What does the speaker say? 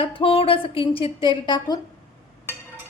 थोडंसं किंचित तेल टाकून.